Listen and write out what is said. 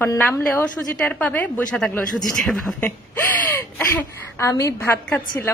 নামলেও সুজি টের পাবে, বসে থাকলেও সুজি টের পাবে। আমি ভাত খাচ্ছিলাম।